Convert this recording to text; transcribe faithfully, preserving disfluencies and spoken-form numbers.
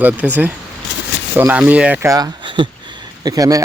যাচ্ছে। তখন আমি একা এখানে।